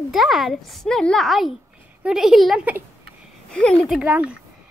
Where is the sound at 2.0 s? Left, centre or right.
Centre.